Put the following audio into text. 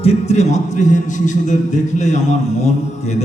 পিতৃ মাতৃহীন শিশুদের দেখলেই আমার মন কেঁদে।